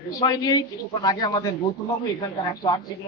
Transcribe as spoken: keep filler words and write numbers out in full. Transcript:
বিষয় নিয়েই কিছুক্ষণ আগে আমাদের গৌতমবাবু এখানকার একশো আট।